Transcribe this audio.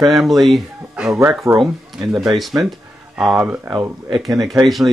Family rec room in the basement. It can occasionally